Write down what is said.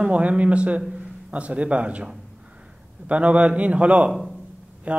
مهمی مثل مسئله برجام. بنابراین حالا.